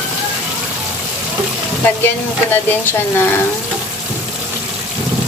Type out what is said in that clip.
Lagyan ko na din siya ng